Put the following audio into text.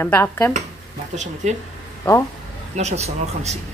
هنبيعها بكام؟ 14200. آه. 12950.